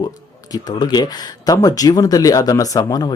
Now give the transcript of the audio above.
ತೊಡಗೆ ತಮ್ಮ ಜೀವನದಲ್ಲಿ ಅದನ್ನು ಸಮಾನವಾಗಿ.